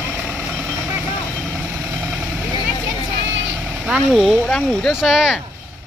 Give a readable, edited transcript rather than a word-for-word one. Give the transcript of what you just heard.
Đang ngủ trên xe.